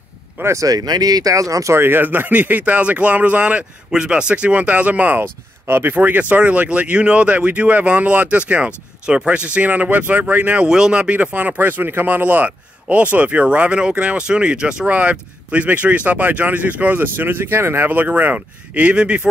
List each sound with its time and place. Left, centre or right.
0.4 s speech: right
0.7 s speech: right
1.8 s speech: right
10.7 s speech: centre